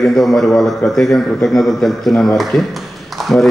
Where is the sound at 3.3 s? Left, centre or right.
Centre.